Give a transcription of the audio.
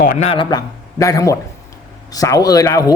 ก่อนหน้ารับหลังได้ทั้งหมด เสาเอยราหู